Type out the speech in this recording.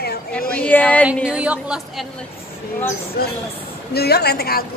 Iya, New York, Los Angeles. New York, Lenteng Agung.